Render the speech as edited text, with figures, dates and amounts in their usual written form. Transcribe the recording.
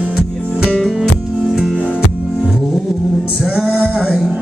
Hold tight.